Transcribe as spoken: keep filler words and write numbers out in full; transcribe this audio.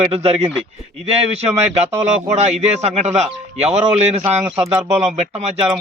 వేయడం జరిగింది. ఇదే విషయమై గతంలో కూడా ఇదే సంఘటన ఎవరో లేని సందర్భంలో మిట్ట మధ్యాహ్నం.